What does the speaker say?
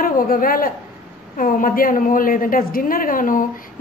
ఒకవేళ మధ్యాహ్నమో లేదంటే డిన్నర్ గానో.